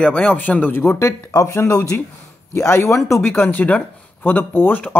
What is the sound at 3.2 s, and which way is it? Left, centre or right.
Speech, left.